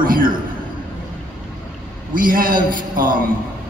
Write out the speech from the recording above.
Here. We have.